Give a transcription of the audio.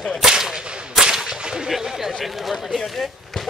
Work with DOJ?